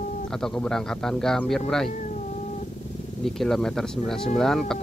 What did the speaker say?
Atau keberangkatan Gambir Bray. Di kilometer 99.